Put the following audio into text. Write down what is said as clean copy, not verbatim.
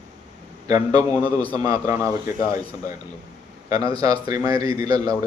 2-3 ദിവസം മാത്രമാണ് അവയ്ക്കൊക്കെ ആയുസ് ഉണ്ടായിട്ടുള്ളത്. കാരണം അത് ശാസ്ത്രീയമായ രീതിയിലല്ല അവിടെ.